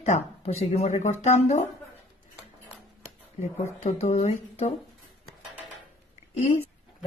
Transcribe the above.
Pues seguimos recortando. Le corto todo esto y